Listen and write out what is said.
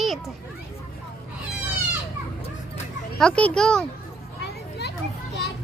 Okay, go.